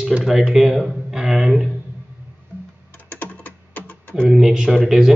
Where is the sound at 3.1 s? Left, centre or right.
Left.